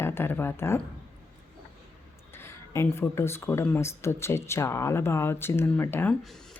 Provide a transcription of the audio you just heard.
తర్వాత. And photos కూడా మస్తు వచ్చాయి, చాలా బాగా వచ్చిందనమాట.